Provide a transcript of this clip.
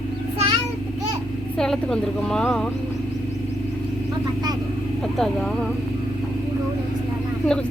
சேலத்துக்கு. சேலத்துக்கு வந்திருக்கோமா? பத்தாது. பத்தாதா? இன்னும் கொஞ்சம்.